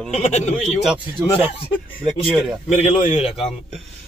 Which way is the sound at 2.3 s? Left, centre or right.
Centre.